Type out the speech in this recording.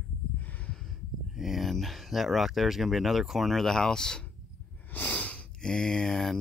And that rock there is going to be another corner of the house. And